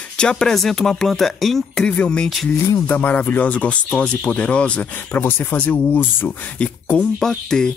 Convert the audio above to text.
Te apresento uma planta incrivelmente linda, maravilhosa, gostosa e poderosa para você fazer o uso e combater.